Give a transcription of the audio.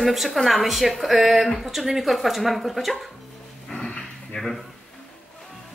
My przekonamy się, potrzebny mi korkociąg. Mamy korkociąg? Nie wiem.